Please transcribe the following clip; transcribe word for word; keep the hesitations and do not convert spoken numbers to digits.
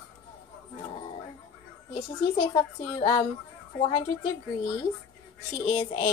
Uh, yeah, she's heat safe up to um, four hundred degrees. She is a